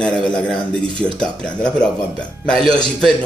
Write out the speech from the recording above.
Era quella grande difficoltà a prenderla, però vabbè. Meglio così per